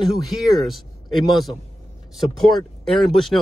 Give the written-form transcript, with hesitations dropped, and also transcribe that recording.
Who hears a Muslim support Aaron Bushnell.